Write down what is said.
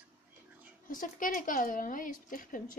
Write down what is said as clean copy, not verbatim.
Հասակ կերեք արա դրան, ես պիտի խփեմ, չէ։